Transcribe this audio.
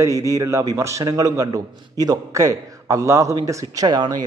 രീതിയിലുള്ള വിമർശനങ്ങളും കണ്ടു. ഇതൊക്കെ അള്ളാഹുവിന്റെ ശിക്ഷയാണ്.